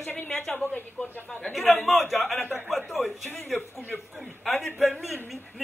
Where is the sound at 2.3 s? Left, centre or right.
Left.